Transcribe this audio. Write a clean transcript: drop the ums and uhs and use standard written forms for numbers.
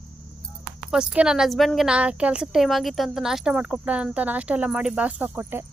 ಫಸ್ಟ್ಗೆ ನನ್ನ ಹಸ್ಬೆಂಡ್ಗೆ ಕೆಲ್ಸಕ್ಕೆ ಟೈಮ್ ಆಗಿತ್ತು ಅಂತ ನಾಷ್ಟ ಮಾಡ್ಕೊಟ್ಬಿಡೋಣ ಅಂತ ನಾಷ್ಟ ಎಲ್ಲ ಮಾಡಿ ಬಾಕ್ಸ್ ಹಾಕ್ಕೊಟ್ಟೆ.